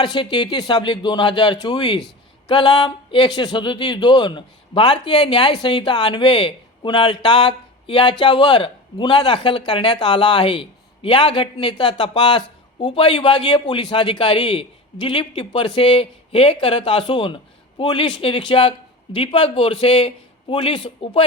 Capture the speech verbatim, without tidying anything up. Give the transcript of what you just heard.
चारशे तेहतीस साब्लिक दोन हजार चोवीस, कलम एकशे सदोतीस दोन भारतीय न्याय संहिता अन्वये कुणाल टाक याच्यावर गुन्हा दाखल करण्यात आला आहे. या घटनेचा तपास उपविभागीय पोलीस अधिकारी दिलीप टिपरसे हे करत असून पोलीस निरीक्षक दीपक बोरसे, पोलीस उप.